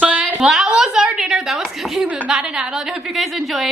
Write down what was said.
But that was our dinner. That was cooking with Matt and Adeline. I hope you guys enjoyed.